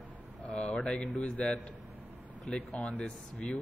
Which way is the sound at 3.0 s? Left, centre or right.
Left.